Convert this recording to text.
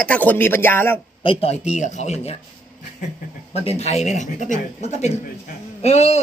ถ้าคนมีปัญญาแล้วไปต่อยตีกับเขาอย่างเงี้ย มันเป็นภัยไหมล่ะมันก็เป็น